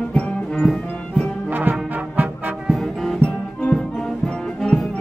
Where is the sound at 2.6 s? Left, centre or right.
Centre.